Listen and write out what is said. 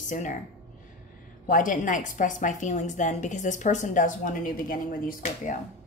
Sooner? Why didn't I express my feelings then? Because this person does want a new beginning with you, Scorpio.